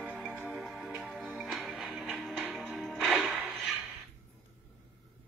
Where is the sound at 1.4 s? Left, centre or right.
Centre.